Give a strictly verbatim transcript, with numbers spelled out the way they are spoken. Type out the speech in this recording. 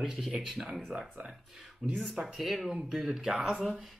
Richtig Action angesagt sein. Und dieses Bakterium bildet Gase,